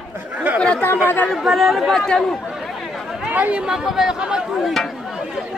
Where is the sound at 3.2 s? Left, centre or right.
Right.